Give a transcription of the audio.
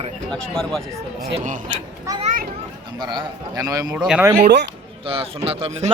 లక్ష భాషిస్తుంది. నంబరా 83. 83. 09.